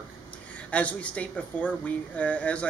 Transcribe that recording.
As we state before, as